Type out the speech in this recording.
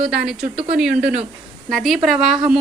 దాని చుట్టుకొనియుండును. నదీ ప్రవాహము.